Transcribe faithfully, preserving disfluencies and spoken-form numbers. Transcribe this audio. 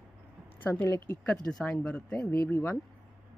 Something like ikat design ಬರುತ್ತೆ, ವೇವಿ one.